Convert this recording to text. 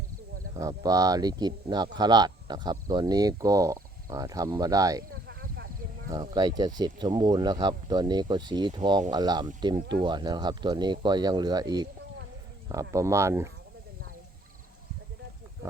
ปาริจิตนาคราชนะครับ ตอนนี้ก็ทำมาได้ ใกล้จะเสร็จสมบูรณ์แล้วครับ ตอนนี้ก็สีทองอลามเต็มตัวนะครับ ตอนนี้ก็ยังเหลืออีก ประมาณ